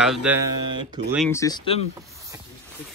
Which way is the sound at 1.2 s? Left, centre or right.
Centre.